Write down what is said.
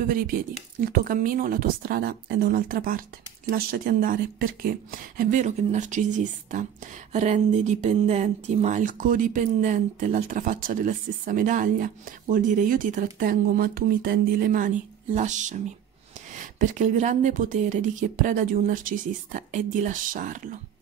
Per i piedi, il tuo cammino, la tua strada è da un'altra parte. Lasciati andare, perché è vero che il narcisista rende dipendenti, ma il codipendente è l'altra faccia della stessa medaglia. Vuol dire: io ti trattengo, ma tu mi tendi le mani, lasciami. Perché il grande potere di chi è preda di un narcisista è di lasciarlo.